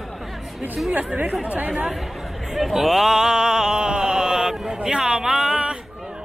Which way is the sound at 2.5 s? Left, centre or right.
Centre.